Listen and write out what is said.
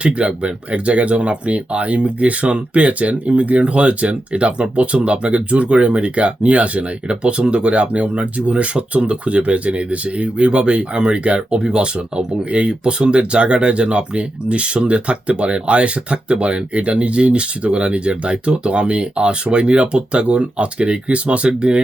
ঠিক রাখবেন। এক জায়গায় যখন আপনি ইমিগ্রেশন পেয়েছেন, ইমিগ্রেন্ট হয়েছেন, এটা আপনার পছন্দ, আপনাকে জোর করে আমেরিকা নিয়ে আসে নাই, এটা পছন্দ করে আপনি আপনার জীবনের স্বচ্ছন্দ খুঁজে পেয়েছেন এই দেশে। এইভাবেই আমেরিকার অভিবাসন এবং এই পছন্দের জায়গাটায় যেন আপনি নিঃসন্দেহে থাকতে পারেন, আয়েসে থাকতে পারেন, এটা নিজেই নিশ্চিত করা নিজের দায়িত্ব। তো আমি সবাই নিরাপদ থাকুন আজকের এই ক্রিসমাসের দিনে।